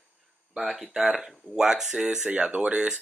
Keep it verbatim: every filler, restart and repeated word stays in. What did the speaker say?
Va a quitar waxes, selladores.